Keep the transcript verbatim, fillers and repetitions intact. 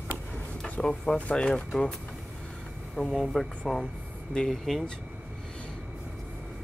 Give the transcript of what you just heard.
So first I have to remove it from the hinge.